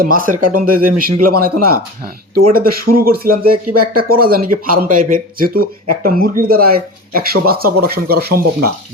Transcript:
মাছের কার্টন দিয়ে যে মেশিনগুলো বানাইতো না, তো ওটাতে শুরু করছিলাম যে কিবা একটা করা যায় নাকি ফার্ম টাইপের, যেহেতু একটা মুরগির দ্বারাই 100 বাচ্চা প্রোডাকশন করা সম্ভব না।